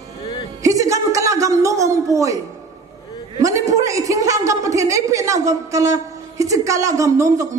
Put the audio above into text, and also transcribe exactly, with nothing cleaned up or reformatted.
Hi chi gam kala gam nom om poi Manipur i thing hlang gam pathen ei pe nau gam kala hi chi kala gam nom jong.